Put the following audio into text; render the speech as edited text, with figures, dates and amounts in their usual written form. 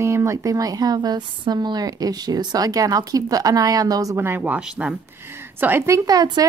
Seem like they might have a similar issue. So again, I'll keep an eye on those when I wash them. So I think that's it.